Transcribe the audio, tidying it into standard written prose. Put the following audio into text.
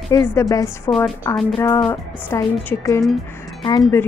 Is the best for Andhra style chicken and biryani.